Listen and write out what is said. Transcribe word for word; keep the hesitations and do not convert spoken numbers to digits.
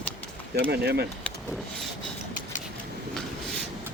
Yemen, Yemen.